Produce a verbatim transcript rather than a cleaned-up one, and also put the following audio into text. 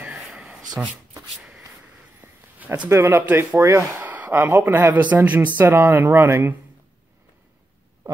So that's a bit of an update for you. I'm hoping to have this engine set on and running.